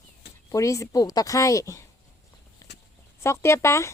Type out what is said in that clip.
โปลีสิปลูกตะไคร้ ซอกเตี้ยปะ